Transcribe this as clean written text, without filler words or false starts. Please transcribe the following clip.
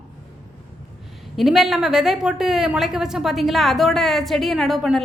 இனிமேல் நம்ம விதை போட்டு முளைக்க வச்சோம் பார்த்தீங்களா, அதோட செடியை நடவு பண்ணலாம்.